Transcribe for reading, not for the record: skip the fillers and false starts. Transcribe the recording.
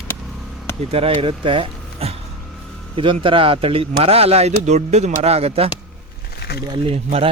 ಈ ಥರ ಇರುತ್ತೆ. ಇದೊಂಥರ ತಳಿ ಮರ ಅಲ್ಲ, ಇದು ದೊಡ್ಡದು ಮರ ಆಗತ್ತಾ ನೋಡಿ, ಅಲ್ಲಿ ಮರ.